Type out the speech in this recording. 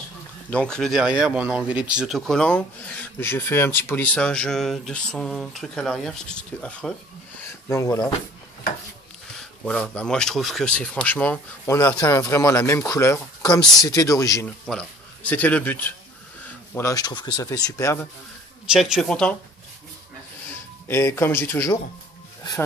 Donc le derrière, bon, on a enlevé les petits autocollants. J'ai fait un petit polissage de son truc à l'arrière parce que c'était affreux. Donc voilà. Voilà, bah moi je trouve que c'est franchement, on a atteint vraiment la même couleur, comme si c'était d'origine. Voilà, c'était le but. Voilà, je trouve que ça fait superbe. Check, tu es content? Et comme je dis toujours, fin.